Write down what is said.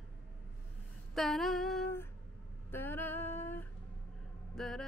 따라 따라 따라.